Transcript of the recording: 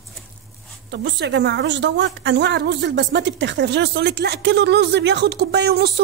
طب بصوا يا جماعة، الرز دوت أنواع الرز البسمتي بتختلف، عشان تقول لك لا كيلو الرز بياخد كوباية ونص.